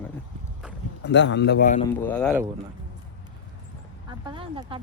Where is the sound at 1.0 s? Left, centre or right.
Left.